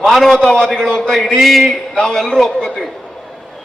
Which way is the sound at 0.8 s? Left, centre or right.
Centre.